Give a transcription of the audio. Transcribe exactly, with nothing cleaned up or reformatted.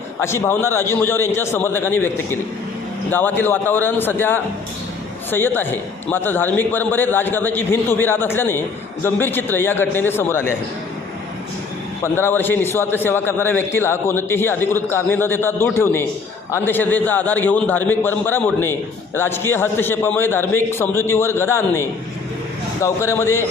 अशी भावना राजू मुजावर यांच्या समर्थकांनी व्यक्त केली. गावातील वातावरण सध्या संयत आहे, मात्र धार्मिक परंपरेत राजकारणाची भिंत उभी राहत असल्याने गंभीर चित्र या घटनेने समोर आले आहे. पंधरा वर्षे निस्वार्थ सेवा करणाऱ्या व्यक्तीला कोणतीही अधिकृत कारणे न देता दूर ठेवणे, अंधश्रद्धेचा आधार घेऊन धार्मिक परंपरा मोडणे, राजकीय हस्तक्षेपामुळे धार्मिक समजुतीवर गदा आणणे, गावकऱ्यामध्ये.